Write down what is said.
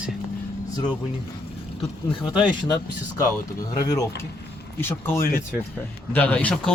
Зроблені. Тут не вистачає ще надписи скаут, такої гравіровки. І щоб коли від... Підсвітка. Да, і щоб коли.